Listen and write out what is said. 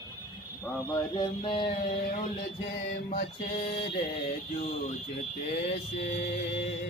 भंवर में उलझे मछेरे जूझते से।